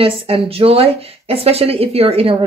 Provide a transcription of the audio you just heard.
And joy, especially if you're in a